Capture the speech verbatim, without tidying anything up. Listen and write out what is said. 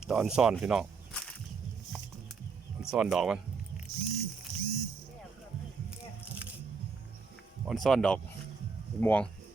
ตอนซ่อนพี่น้อง ออนซ่อนดอกมัน ออนซ่อนดอก ม่วง